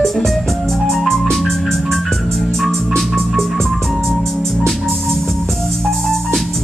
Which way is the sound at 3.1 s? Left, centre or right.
Centre.